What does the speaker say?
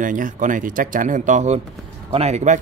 Này nhá, con này thì chắc chắn hơn, to hơn. Con này thì các bác.